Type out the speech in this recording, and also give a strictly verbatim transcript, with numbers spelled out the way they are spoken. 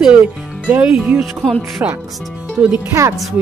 A very huge contrast to the cats we.